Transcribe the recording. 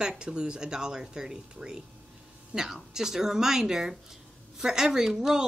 To lose $1.33. Now, just a reminder, for every roll